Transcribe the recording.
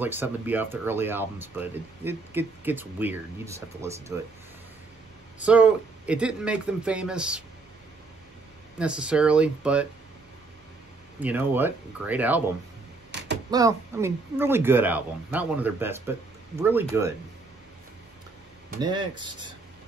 Like something to be off the early albums, but it gets weird. You just have to listen to it. So it didn't make them famous necessarily, but you know what? Great album. Well, I mean, really good album. Not one of their best, but really good. Next.